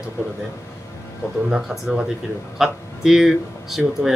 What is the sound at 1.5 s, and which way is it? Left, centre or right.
Speech, centre.